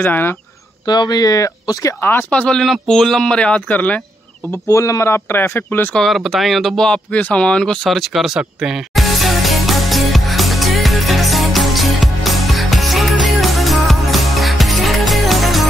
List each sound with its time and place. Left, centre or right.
0.0 s speech: left
0.8 s speech: left
2.0 s speech: left
2.3 s speech: centre
2.6 s speech: centre
4.5 s speech: left
5.9 s speech: centre
7.1 s a sound: centre